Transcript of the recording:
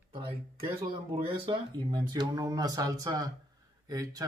Trae queso de hamburguesa y menciona una salsa hecha.